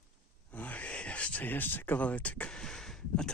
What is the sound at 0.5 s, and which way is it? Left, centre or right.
Speech, left.